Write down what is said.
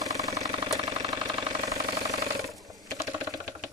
(no speech)